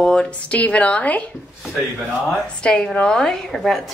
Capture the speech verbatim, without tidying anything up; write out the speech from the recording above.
Steve and I. Steve and I. Steve and I are about